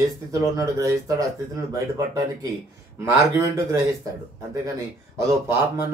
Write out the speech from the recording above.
స్థితిలో ఉన్నాడు గ్రహిస్తాడు, ఆ స్థితి నుండి బయటపడటానికి మార్గం ఏంటో గ్రహిస్తాడు. అంతేగాని అదో పాపం.